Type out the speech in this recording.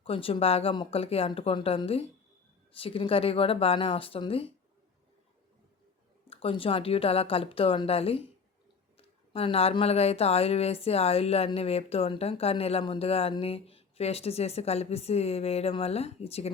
కొంచెం బాగా ముక్కలకి అంటుకుంటుంది. చికెన్ కర్రీ కూడా బాగానే వస్తుంది. కొంచెం అటు ఇటు అలా కలుపుతూ ఉండాలి. మనం నార్మల్గా అయితే ఆయిల్ వేసి ఆయిల్లో అన్నీ వేపుతూ ఉంటాం, కానీ ఇలా ముందుగా అన్నీ పేస్ట్ చేసి కలిపేసి వేయడం వల్ల ఈ చికెన్.